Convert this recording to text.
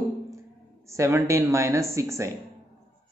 17 minus 6i.